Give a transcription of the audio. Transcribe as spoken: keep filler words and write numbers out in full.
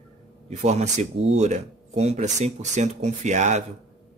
De forma segura, compra cem por cento confiável.